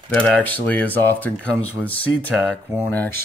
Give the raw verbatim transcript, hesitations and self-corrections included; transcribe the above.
that actually is often comes with C TAC won't actually.